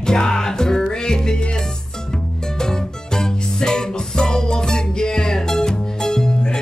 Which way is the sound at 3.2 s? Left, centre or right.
Centre.